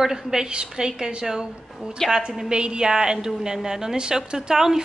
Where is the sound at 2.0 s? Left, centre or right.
Centre.